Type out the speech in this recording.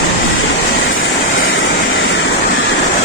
(no speech)